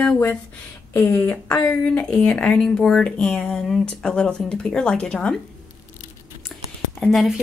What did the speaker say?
With a iron and ironing board and a little thing to put your luggage on. And then if you